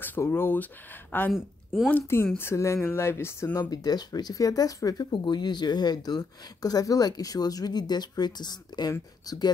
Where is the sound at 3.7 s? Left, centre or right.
Left.